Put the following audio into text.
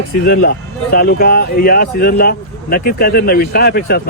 सीझनला चालू का या सीझनला नक्कीच काहीतरी नवीन काय अपेक्षा असणार?